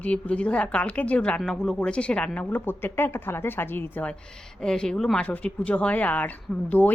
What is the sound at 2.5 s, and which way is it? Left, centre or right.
Speech, left.